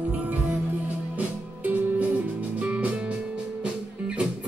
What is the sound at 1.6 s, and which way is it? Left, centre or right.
Music, right.